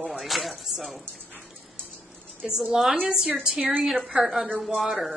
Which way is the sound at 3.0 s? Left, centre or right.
Right.